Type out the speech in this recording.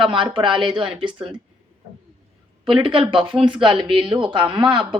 మార్పు రాలేదు అనిపిస్తుంది. పొలిటికల్ బఫూన్స్ గాళ్ళు వీళ్ళు. ఒక అమ్మ అబ్బ.